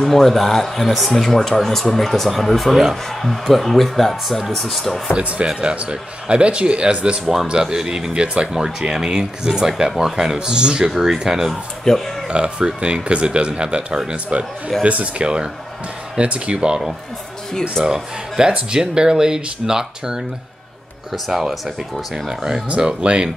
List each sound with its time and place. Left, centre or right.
0.0 s speech: centre
5.6 s speech: right
7.4 s speech: centre
11.8 s speech: centre
12.3 s speech: right
14.9 s speech: right
15.2 s speech: right
17.5 s speech: centre
18.7 s speech: centre
22.8 s speech: right